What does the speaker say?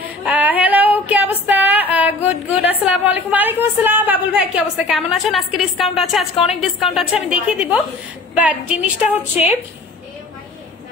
Hello, কি অবস্থা? Good good, আসসালামু আলাইকুম। ওয়ালাইকুম আসসালাম বাবুল ভাই, কি অবস্থা, কেমন আছেন? আজকে ডিসকাউন্ট আছে, আজকে অনেক ডিসকাউন্ট আছে, আমি দেখিয়ে দিব। বাট জিনিসটা হচ্ছে